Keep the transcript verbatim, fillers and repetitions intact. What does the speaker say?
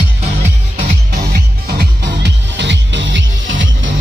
(no speech)